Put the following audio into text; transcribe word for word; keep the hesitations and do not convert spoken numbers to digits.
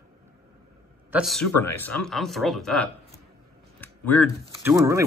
That's super nice. I'm, I'm thrilled with that. We're doing really